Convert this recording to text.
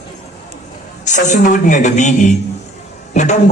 Sa sunod nga gabii, nadamgo.